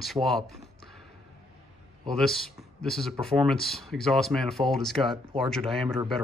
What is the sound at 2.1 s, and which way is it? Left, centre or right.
Speech, centre.